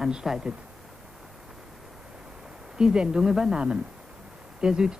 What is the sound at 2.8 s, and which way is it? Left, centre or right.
Speech, centre.